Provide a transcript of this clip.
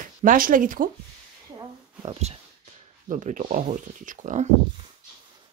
Máš legitku? Jo. Dobře. Dobrý, to ahoj, tatičku, jo?